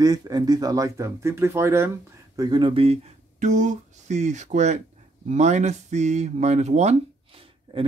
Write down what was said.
This and this are like terms. Simplify them. So it's going to be 2c squared minus c minus 1. And